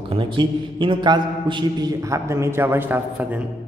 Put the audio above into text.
Colocando aqui, e no caso o chip rapidamente já vai estar fazendo.